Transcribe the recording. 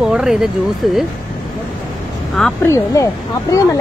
Order ചെയ്ത juice ആപ്രിയോ അല്ലേ? ആപ്രിയോ എന്നല്ല.